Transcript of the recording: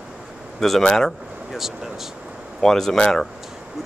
Does it matter? Yes, it does. Why does it matter? We